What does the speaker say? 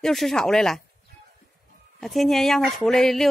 又吃草来了。天天让它出来溜。